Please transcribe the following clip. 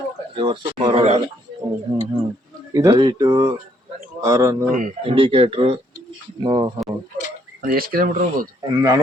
Reverse, forward. ಹ್ಮ್ ಹ್ಮ್ ಹ್ಮ್ ಇದು? Light, horn, indicator. ಓಹೋ. ಅದು ಎಷ್ಟು ಕಿಲೋಮೀಟರ್ ಹೋಗ್ಬೋದು?